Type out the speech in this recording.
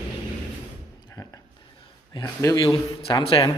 นี่ฮะบิวอิว300,000